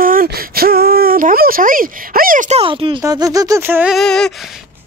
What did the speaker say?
Vamos a ir. Ahí está.